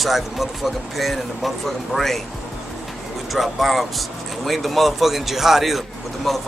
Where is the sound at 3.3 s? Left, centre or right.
Centre.